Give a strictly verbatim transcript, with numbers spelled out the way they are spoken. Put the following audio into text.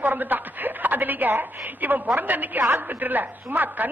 பிறந்துட்டான். அதுலங்க இவன் பிறந்த அன்னைக்கு ஆஸ்பத்திரியில சும்மா கண்.